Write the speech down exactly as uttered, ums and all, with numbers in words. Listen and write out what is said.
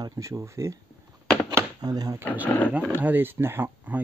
راكم تشوفوا فيه. هذه ها كيفاش دايرة، هذه تتنحى هاي.